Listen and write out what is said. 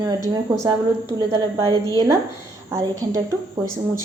ডিমের খোসাগুলো তুলে তাহলে বাইরে দিয়ে এলাম, আর এখানটা একটু মুছে।